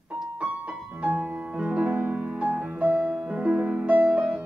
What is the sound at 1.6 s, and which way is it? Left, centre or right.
Music, right.